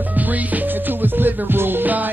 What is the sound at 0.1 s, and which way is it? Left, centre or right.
Music, right.